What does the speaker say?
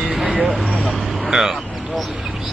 ไม่เยอะ ครับ ผมก็